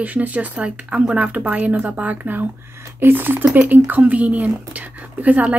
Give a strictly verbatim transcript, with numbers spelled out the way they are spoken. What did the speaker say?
It's just like I'm gonna have to buy another bag now. It's just a bit inconvenient because I like.